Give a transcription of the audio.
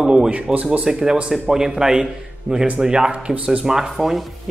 Download. Ou se você quiser, você pode entrar aí no gerenciador de arquivos do seu smartphone.